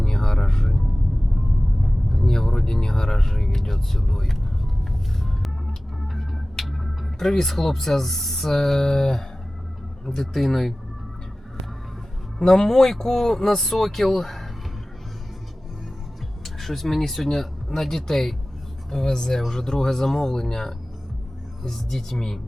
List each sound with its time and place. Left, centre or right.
0.0 s music: centre
2.1 s speech: centre
6.1 s music: centre
7.2 s speech: centre
12.4 s speech: centre
16.4 s music: centre
17.0 s speech: centre